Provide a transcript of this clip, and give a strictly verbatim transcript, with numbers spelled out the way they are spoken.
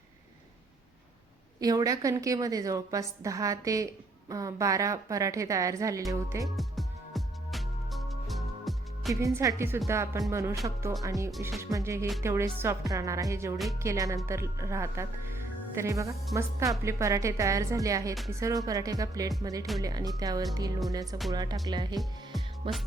एवढ्या कणकेमध्ये जवळपास दहा ते बारा पराठे तयार झालेले होते. टिफिनसाठी सुद्धा आपण बनवू शकतो आणि विशेष म्हणजे हे तेवढेच सॉफ्ट राहणार आहे जेवढे केल्यानंतर राहतात. तर हे बघा, मस्त आपले पराठे तयार झाले आहेत. मी सर्व पराठे एका प्लेटमध्ये ठेवले आणि त्यावरती लोण्याचा गोळा टाकला आहे. मस्त.